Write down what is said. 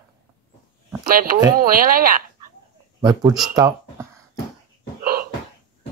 Mày bù ấy lấy ạ. Mày bù tao.